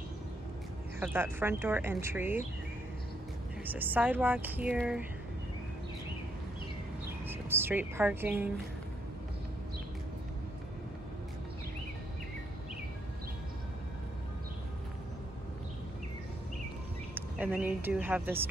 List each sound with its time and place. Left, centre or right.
0.9 s speech: centre
3.6 s speech: centre
7.2 s speech: centre
17.1 s speech: centre